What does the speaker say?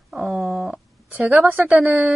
제가 봤을 때는